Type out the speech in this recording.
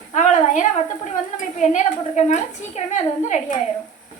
அவ்வளோதான். ஏன்னா வத்தப்பொடி வந்து நம்ம இப்போ எண்ணெயில் போட்டிருக்கறனால சீக்கிரமே அது வந்து ரெடி ஆயிரும்.